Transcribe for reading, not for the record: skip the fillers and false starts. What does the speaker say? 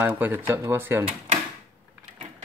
Em quay thật chậm cho các bác xem này.